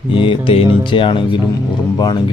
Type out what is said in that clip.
ഈ തേനീച്ചയാണെങ്കിലും ഉറുമ്പാണെങ്കിലും.